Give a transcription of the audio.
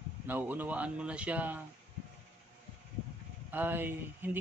Nauunawaan mo na siya, ay hindi.